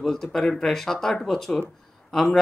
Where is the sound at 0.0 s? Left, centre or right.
Centre.